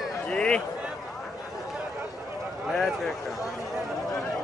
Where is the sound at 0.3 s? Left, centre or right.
Centre.